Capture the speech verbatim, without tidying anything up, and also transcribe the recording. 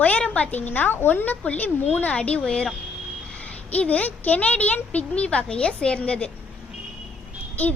உயரம் பார்த்தீங்கன்னா ஒன்று புள்ளி மூணு அடி உயரம். இது கெனேடியன் பிக்மி வகையை சேர்ந்தது. இது.